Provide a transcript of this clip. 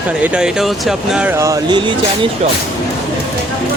এটা হচ্ছে আপনার lily Chinese shop.